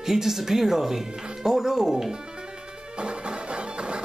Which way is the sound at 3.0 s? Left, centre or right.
Right.